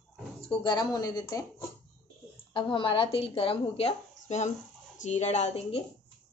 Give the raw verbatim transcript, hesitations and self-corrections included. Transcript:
इसको गर्म होने देते हैं। अब हमारा तेल गर्म हो गया, इसमें हम जीरा डाल देंगे।